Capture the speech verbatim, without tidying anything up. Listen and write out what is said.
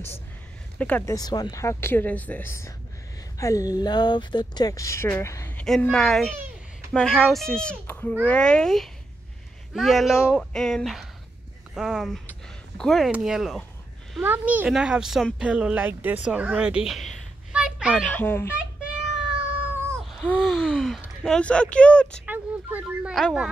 Look at this one. How cute is this? I love the texture. And my my house is gray, yellow, and um gray and yellow. Mommy. And I have some pillow like this already at home. They're so cute. I will put my I want.